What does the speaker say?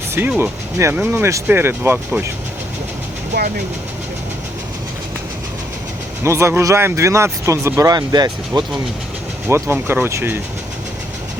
Сіло? Ні, ну не 4, 2 точно. Два не. Ну, загружаємо 12 тонн, забираємо 10. Вот вам, короче,